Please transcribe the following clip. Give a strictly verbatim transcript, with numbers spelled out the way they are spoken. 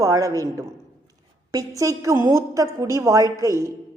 வாழ வேண்டும். பிச்சைக்கு மூத்த குடி வாழ்க்கை.